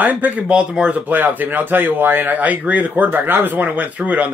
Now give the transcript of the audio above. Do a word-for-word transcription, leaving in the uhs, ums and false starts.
I'm picking Baltimore as a playoff team, and I'll tell you why. And I, I agree with the quarterback. And I was the one who went through it on the